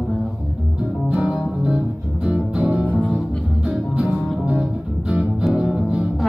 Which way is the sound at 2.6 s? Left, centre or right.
Centre.